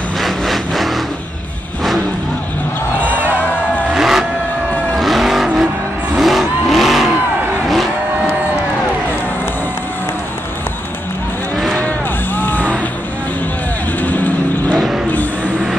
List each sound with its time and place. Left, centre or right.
0.2 s vehicle: centre
3.9 s vehicle: centre
11.5 s a sound: centre
12.4 s vehicle: left
14.0 s vehicle: left